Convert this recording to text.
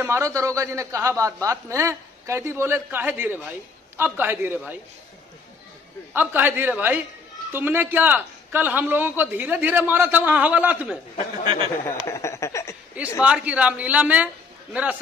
मारो, दरोगा जी ने कहा बात बात में। कैदी बोले काहे धीरे भाई, अब काहे धीरे भाई, अब काहे धीरे भाई, तुमने क्या कल हम लोगों को धीरे धीरे मारा था वहां हवालात में। इस बार की रामलीला में मेरा।